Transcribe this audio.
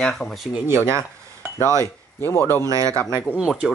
Nha, không phải suy nghĩ nhiều nha. Rồi, những bộ đùm này là cặp này cũng 1,5 triệu.